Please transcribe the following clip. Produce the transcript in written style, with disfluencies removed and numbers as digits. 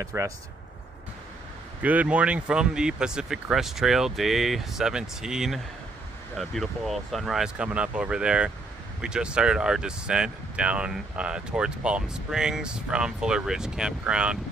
Night's rest. Good morning from the Pacific Crest Trail, day 17. Got a beautiful sunrise coming up over there. We just started our descent down towards Palm Springs from Fuller Ridge Campground.